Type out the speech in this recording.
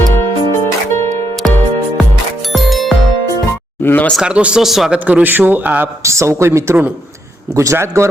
નમસ્કાર દોસ્તો, સ્વાગત કરું છું આપ સૌ કોઈ મિત્રોનું ગુજરાત.